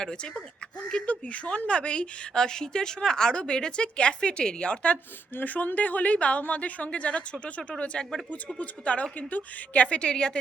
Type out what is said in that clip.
রয়েছে। এবং এখন কিন্তু ভীষণভাবেই শীতের সময় আরও বেড়েছে ক্যাফেটেরিয়া, অর্থাৎ সন্ধে হলেই বাবা মাদের সঙ্গে যারা ছোট ছোট রয়েছে, একবারে পুচকু পুচকু, তারাও কিন্তু ক্যাফেটেরিয়াতে।